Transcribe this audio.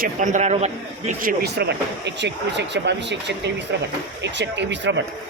115 रुपये, 120 रुपये, 121, 122, 123 रुपये, 123 रुपये.